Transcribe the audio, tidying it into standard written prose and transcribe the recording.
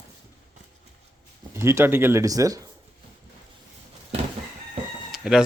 Hit article লেডিসের। এটা।